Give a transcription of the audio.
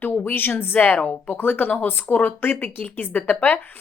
Vision Zero, покликаного скоротити кількість ДТП.